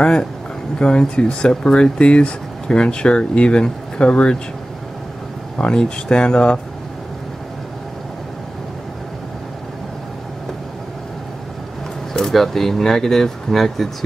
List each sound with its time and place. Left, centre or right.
0.7 s speech: left
5.6 s speech: left
12.1 s speech: centre